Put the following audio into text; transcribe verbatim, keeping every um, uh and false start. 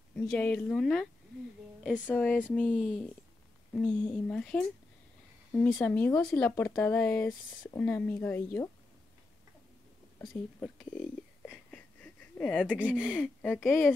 Jair Luna. Eso es mi, mi imagen. Mis amigos y la portada es una amiga y yo. Sí, porque ella. Ok.